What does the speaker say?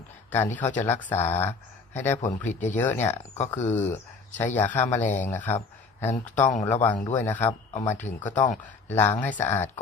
การที่เขาจะรักษาให้ได้ผลผลิตเยอะๆเนี่ยก็คือใช้ยาฆ่าแมลงนะครับฉะนั้นต้องระวังด้วยนะครับ เอามาถึงก็ต้องล้างให้สะอาด